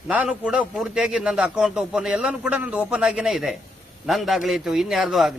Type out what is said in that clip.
ನಾನು ಕೂಡ ಪೂರ್ತಿಯಾಗಿ ನನ್ನ ಅಕೌಂಟ್ ಓಪನ್ ಎಲ್ಲಾನು ಕೂಡ ನಂದು ಓಪನ್ ಆಗಿನೇ ಇದೆ. ನಂದಾಗ್ಲಿ ಇತ್ತು ಇನ್ಯಾರ್ದು ಆಗ್ಲಿ.